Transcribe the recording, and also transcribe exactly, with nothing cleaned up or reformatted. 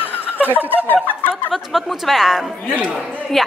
Trek het weg. Wat, wat, wat moeten wij aan? Jullie. Ja.